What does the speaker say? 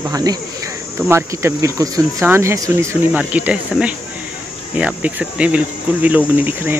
बहाने। तो मार्केट अभी बिल्कुल सुनसान है, सुनी सुनी मार्केट है इस समय। ये आप देख सकते हैं बिल्कुल भी लोग नहीं दिख रहे हैं।